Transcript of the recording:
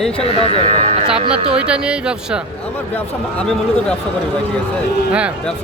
ইনশাল্লাহ দেওয়া যাবে। আচ্ছা, আপনার তো ওইটা নিয়েই ব্যবসা। আমার ব্যবসা, আমি মূলত ব্যবসা করি ভাই, ঠিক আছে? হ্যাঁ। ব্যবসা।